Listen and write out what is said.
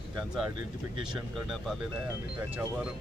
त्यांचं आयडेंटिफिकेशन करण्यात आलेलं आहे आणि त्याच्यावर.